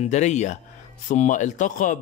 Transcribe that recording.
الإسكندرية، ثم التقى.